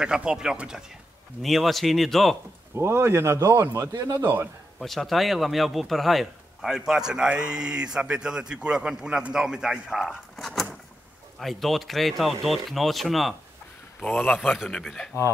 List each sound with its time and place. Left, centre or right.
0.0 s a man's voice: centre
1.4 s speech: centre
2.7 s speech: right
4.1 s a man's voice: right
4.7 s a man's voice: centre